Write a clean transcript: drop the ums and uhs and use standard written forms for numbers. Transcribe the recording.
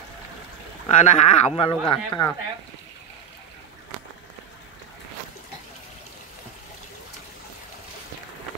À, nó hả họng ra luôn rồi, thấy không?